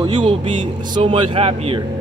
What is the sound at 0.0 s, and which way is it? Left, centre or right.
Speech, centre.